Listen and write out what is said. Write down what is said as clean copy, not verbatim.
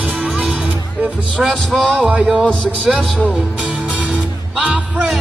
If it's stressful, while you're successful, my friend.